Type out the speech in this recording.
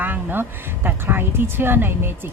างเนาะแต่ใครที่เชื่อใน magic